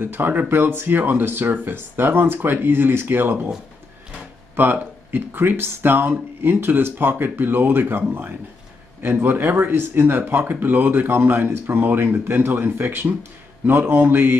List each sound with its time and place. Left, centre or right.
0.0 s speech: right
4.6 s a man's voice: right